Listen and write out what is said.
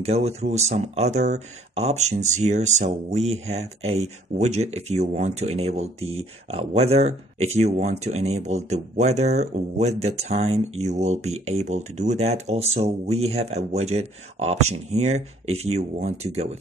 Go through some other options here. So we have a widget if you want to enable the weather. If you want to enable the weather with the time, you will be able to do that. Also, we have a widget option here if you want to go.